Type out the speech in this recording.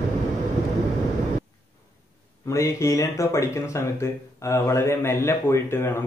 നമ്മൾ ഈ heel and to പഠിക്കുന്ന സമയത്ത് വളരെ മെല്ലെ പോയിട്ട് വേണം.